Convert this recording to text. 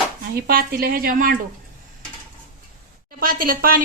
ही पातेलं ह्याच्यावर मांडू. पातेल्यात पाणी.